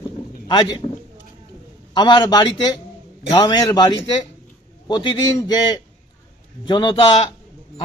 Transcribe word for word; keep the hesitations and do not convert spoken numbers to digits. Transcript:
আজ আমার বাড়িতে, গ্রামের বাড়িতে প্রতিদিন যে জনতা।